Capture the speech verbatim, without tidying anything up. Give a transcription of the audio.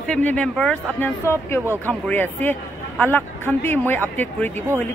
Family members, আপনার সবকে welcome কৰি আছে। আলাক খান বি মই আপডেট কৰি দিব। হ'লে।